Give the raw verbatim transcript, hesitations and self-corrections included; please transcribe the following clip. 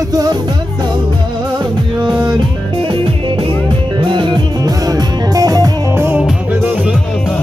Solda sallanıyor. Vay, vay. Afiyet olsun.